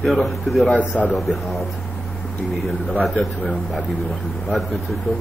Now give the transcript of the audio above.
يروح to the right side of the heart اللي هي ال right atrium، بعدين يروح لل right ventricle.